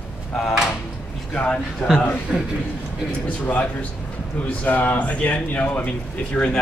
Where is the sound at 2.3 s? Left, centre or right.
Centre.